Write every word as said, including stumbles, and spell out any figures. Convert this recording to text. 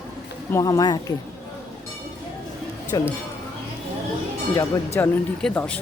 মহামায়াকে। চলুন জগৎজননীকে দর্শন।